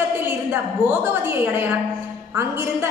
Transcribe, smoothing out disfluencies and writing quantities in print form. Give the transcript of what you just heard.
இருந்த போகவதியை அடையறார். அங்கிருந்த